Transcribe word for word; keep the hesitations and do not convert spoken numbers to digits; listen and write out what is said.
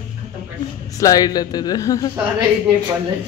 खत्म करते थे। स्लाइड लेते थे। सारे इतने पहले।